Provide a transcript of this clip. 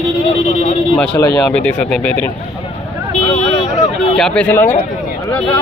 माशाल्लाह यहाँ पे देख सकते हैं बेहतरीन। क्या पैसे मांग रहे हैं?